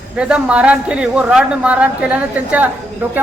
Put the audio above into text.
बेदम मारहाण केली व रॉडने मारहाण केल्याने त्यांच्या डोक्या.